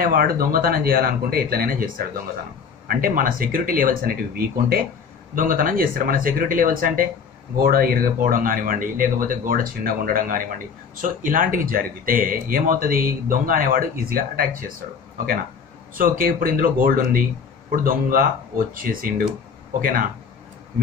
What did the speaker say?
వాడు దొంగతనం చేయాలనుకుంటే ఎట్లనైనా చేస్తాడు దొంగతనం. అంటే మన సెక్యూరిటీ లెవెల్స్ అనేటివి వీక్ ఉంటే దొంగతనం చేస్తాడు. మన సెక్యూరిటీ లెవెల్స్ అంటే గోడ ఇరిగిపోవడం కానివ్వండి, లేకపోతే గోడ చిన్నగా ఉండడం కానివ్వండి. సో ఇలాంటివి జరిగితే ఏమవుతుంది, దొంగ అనేవాడు ఈజీగా అటాక్ చేస్తాడు. ఓకేనా? సో ఓకే, ఇప్పుడు ఇందులో గోల్డ్ ఉంది, ఇప్పుడు దొంగ వచ్చేసిండు. ఓకేనా?